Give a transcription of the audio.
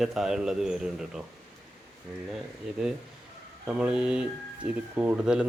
താഴെയുള്ളത് വരുന്നുണ്ട് കേട്ടോ. പിന്നെ ഇത് നമ്മൾ ഇത് കൂടുതൽ.